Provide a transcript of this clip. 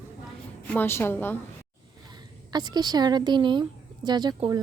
মাশাল্লাহ। আজকে সারাদিনে যা যা করলাম।